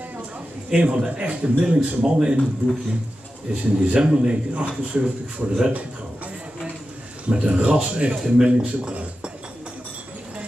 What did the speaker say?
Een van de echte Millingse mannen in het boekje is in december 1978 voor de wet getrouwd. Met een ras-echte Millingse bruid.